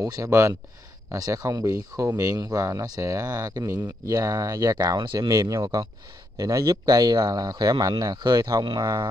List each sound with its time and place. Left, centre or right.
0.0 s speech: right
0.3 s speech: right
1.1 s speech: right
3.6 s speech: right
5.3 s speech: right